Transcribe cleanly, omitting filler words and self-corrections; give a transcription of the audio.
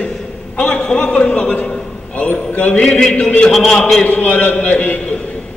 আমায় ক্ষমা করেন বাবাজি। और कभी भी তুমি আমাকে স্মরণ नहीं করবে।